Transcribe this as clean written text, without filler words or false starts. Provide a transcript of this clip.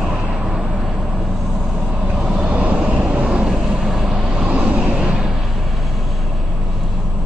(no speech)